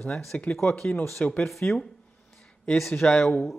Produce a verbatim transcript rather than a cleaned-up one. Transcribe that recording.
Né? Você clicou aqui no seu perfil, esse já é o